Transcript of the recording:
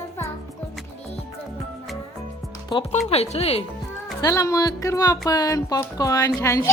Popcorn please mamma. Popcorn खायचंय? चला मग करू आपण पॉपकॉर्न छान.